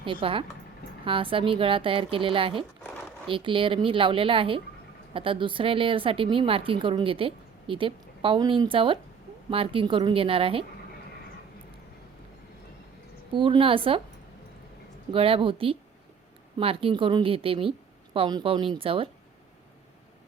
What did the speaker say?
हे पहा, हा असा मी गळा तयार केलेला आहे. एक लेअर मी लावलेला आहे. आता दुसऱ्या लेअरसाठी मी मार्किंग करून घेते. इथे 0.75 इंचावर मार्किंग करून घेणार आहे. पूर्ण असं गळ्याभोवती मार्किंग करून घेते मी पाऊण पाऊण इंचावर.